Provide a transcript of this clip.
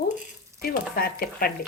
ఒకసారి తిప్పండి.